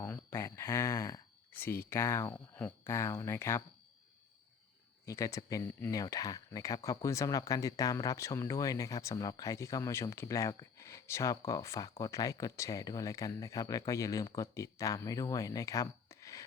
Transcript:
285 4969 นะครับ นี่ก็จะเป็นแนวทางนะครับ ขอบคุณสำหรับการติดตามรับชมด้วยนะครับสำหรับใครที่เข้ามาชมคลิปแล้ว ชอบก็ฝากกดไลค์กดแชร์ด้วยแล้วกันนะครับ แล้วก็อย่าลืมกดติดตามให้ด้วยนะครับ